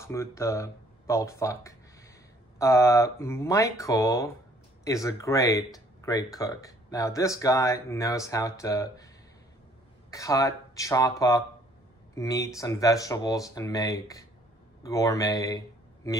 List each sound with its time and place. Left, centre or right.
0.0 s speech: centre
10.1 s speech: centre